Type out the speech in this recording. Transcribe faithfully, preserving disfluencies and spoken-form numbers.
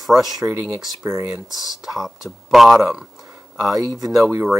Frustrating experience top to bottom. Uh, even though we were